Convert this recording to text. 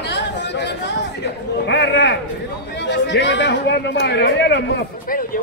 Barra, ¿quién está jugando más? ¿Gabriel o el Mazo?